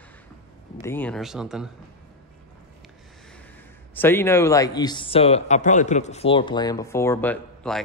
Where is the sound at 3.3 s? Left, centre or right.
Centre.